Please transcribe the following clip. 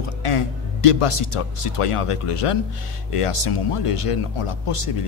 Un débat citoyen avec les jeunes. Et à ce moment, les jeunes ont la possibilité.